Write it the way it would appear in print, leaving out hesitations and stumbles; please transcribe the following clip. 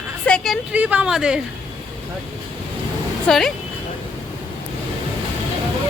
Second trip আমাদের, sorry.